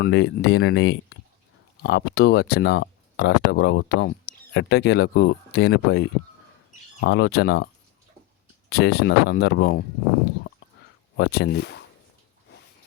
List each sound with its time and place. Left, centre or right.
0.0 s speech: left
8.7 s speech: left
11.2 s speech: left